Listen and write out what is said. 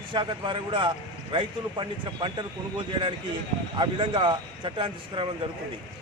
శాఖ ద్వారా కూడా రైతులు పండించిన పంటను కొనుగోలు చేయడానికి ఆ విధంగా చట్టాన్ని తీసుకురావడం జరుగుతుంది.